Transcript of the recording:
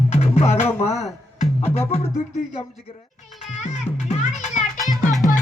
ரொம்ப அகலமா அப்பப்ப அப்படி தூக்கி தூக்கி காமிச்சுக்கிறேன். யானை இல்லாட்டி.